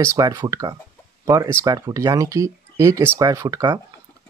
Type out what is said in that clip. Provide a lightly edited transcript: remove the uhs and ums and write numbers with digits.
Square foot का, पर square foot यानी कि एक स्क्वायर फुट का।